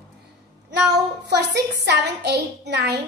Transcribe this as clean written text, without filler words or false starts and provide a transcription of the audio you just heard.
Now for 6, 7, 8, 9,